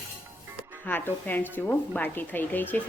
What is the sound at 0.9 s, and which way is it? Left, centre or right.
A woman's voice, left.